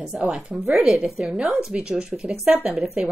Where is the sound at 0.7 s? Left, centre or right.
Centre.